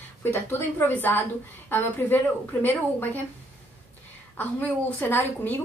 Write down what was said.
Porque tá tudo improvisado. É o meu primeiro, como é que é? Arrume o cenário comigo.